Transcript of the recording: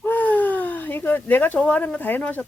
와, 이거 내가 좋아하는 거 다 해놓으셨다.